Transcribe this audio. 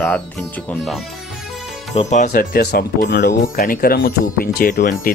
ప్రార్థించుకుందాం. కృపాసత్య సంపూర్ణుడవు, కనికరము చూపించేటువంటి